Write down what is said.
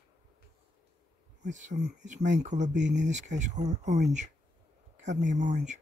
With some, its main colour being in this case orange, cadmium orange.